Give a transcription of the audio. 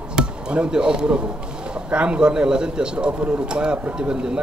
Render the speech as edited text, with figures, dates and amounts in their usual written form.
भन्यो भने त्यो अपुरो भयो। काम गर्नेहरूलाई चाहिँ त्यसरी अपुरो रूपमा प्रतिवेदन दिँदा।